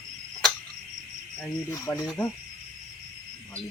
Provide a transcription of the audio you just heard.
এই বালি তো। বালি।